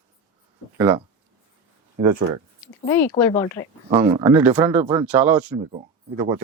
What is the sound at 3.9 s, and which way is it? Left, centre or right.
Speech, centre.